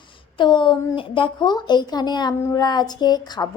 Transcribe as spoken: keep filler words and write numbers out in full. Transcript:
তো দেখো, এইখানে আমরা আজকে খাবো।